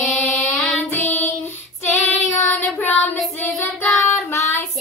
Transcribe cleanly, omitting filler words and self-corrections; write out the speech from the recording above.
Standing on the promises of God, my.